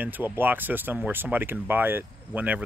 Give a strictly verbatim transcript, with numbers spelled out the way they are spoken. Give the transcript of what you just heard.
Into a block system where somebody can buy it whenever.